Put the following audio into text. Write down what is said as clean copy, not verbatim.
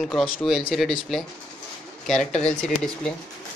Cross 2 LCD display, character LCD display.